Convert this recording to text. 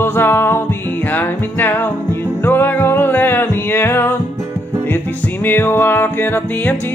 All behind me now, and you know they're gonna let me in. If you see me walking up the empty